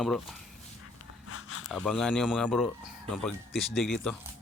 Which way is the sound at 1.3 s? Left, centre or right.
Left.